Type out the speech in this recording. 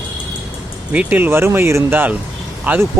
வீட்டில் வறுமை இருந்தால் அது.